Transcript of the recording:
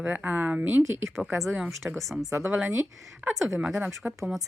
A Mingi ich pokazują, z czego są zadowoleni, a co wymaga na przykład pomocy.